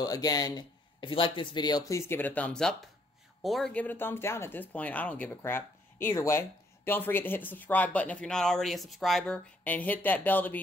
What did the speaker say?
Again, if you like this video, please give it a thumbs up or give it a thumbs down at this point. I don't give a crap. Either way, don't forget to hit the subscribe button if you're not already a subscriber, and hit that bell to be